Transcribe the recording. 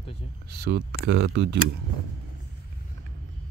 Shoot ke-7.